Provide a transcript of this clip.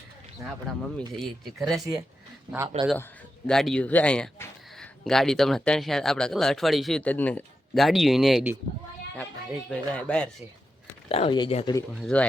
ને આપણા મમ્મી છે એ ઘરે છે. ને આપણા જો ગાડીઓ છે અહીંયા. ગાડી તમને ત્રણ ચાર આપણા કેટલા અઠવાડિયું છે તેને ગાડીઓ નહીં આઈડી. આપણા હરેશભાઈ ગાય બહાર છે, ત્યાં આવી જાય ઘડીકમાં જોવાય.